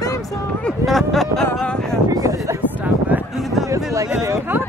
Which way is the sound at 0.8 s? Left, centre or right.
Centre.